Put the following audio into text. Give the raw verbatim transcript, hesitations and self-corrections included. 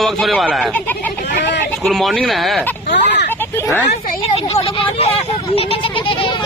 वक्त होने वाला है। स्कूल मॉर्निंग ना है? हैं? सही है, गुड मॉर्निंग है।